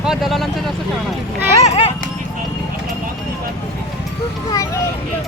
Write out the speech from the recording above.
हा दलालांचा जास्त छान आहे. खूप.